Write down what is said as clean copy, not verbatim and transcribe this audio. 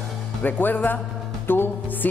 Recuerda, tú sí.